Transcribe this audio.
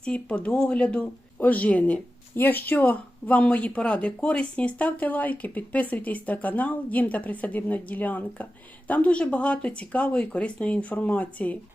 По догляду ожини. Якщо вам мої поради корисні, ставте лайки, підписуйтесь на канал "Дім та присадибна ділянка". Там дуже багато цікавої і корисної інформації.